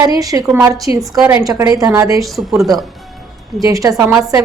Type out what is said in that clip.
श्रीकुमार चिंचकर यांच्याकडे धनादेश सुपूर्द. ज्येष्ठ समाजसेवक.